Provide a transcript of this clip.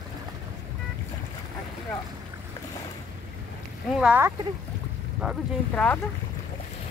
Aqui, ó. Um lacre, logo de entrada.